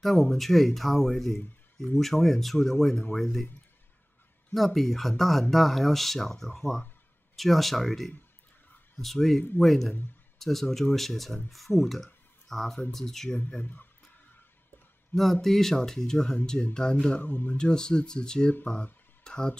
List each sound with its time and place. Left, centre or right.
0.0 s speech: centre
4.6 s speech: centre
13.6 s speech: left
15.4 s speech: centre
17.2 s speech: left
17.6 s speech: centre
19.2 s a sound: centre